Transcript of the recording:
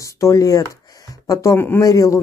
100 лет. Потом Мэри Лу.